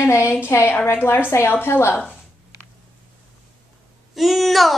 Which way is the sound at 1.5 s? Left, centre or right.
Left.